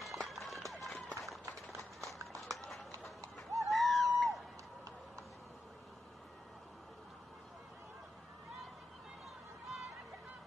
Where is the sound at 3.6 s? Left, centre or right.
Centre.